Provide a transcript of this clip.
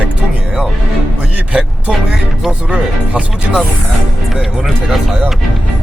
100통이에요. 이 100통의 요소수를 다 소진하고 가야 되는데 오늘 제가 과연